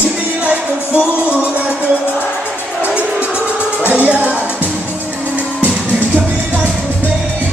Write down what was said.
Me like a fool, I know. Yeah. You got me like a